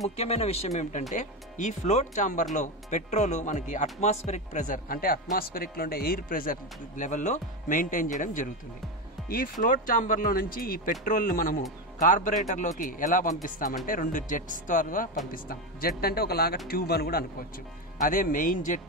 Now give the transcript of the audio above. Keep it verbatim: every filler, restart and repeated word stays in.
ముఖ్యమైన విషయం ఏమిటంటే ఈ ఫ్లోట్ ఛాంబర్లో పెట్రోల్ మనకి అట్మాస్ఫిరిక్ ప్రెజర్ అంటే అట్మాస్ఫిరిక్లో ఉండే ఎయిర్ ప్రెజర్ లెవెల్లో మెయింటైన్ చేయడం జరుగుతుంది. ఈ ఫ్లోట్ ఛాంబర్లో నుంచి ఈ పెట్రోల్ని మనము కార్బొరేటర్లోకి ఎలా పంపిస్తామంటే రెండు జెట్స్ ద్వారా పంపిస్తాం. జెట్ అంటే ఒకలాగా ట్యూబ్ అని కూడా అనుకోవచ్చు. అదే మెయిన్ జెట్.